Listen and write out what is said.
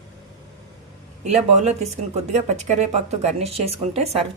ఇలా బౌల్లో తీసుకుని కొద్దిగా పచ్చికరివేపాకుతో గార్నిష్ చేసుకుంటే సర్వ్.